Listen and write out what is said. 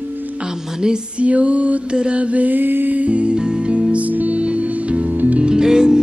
Amaneció otra vez.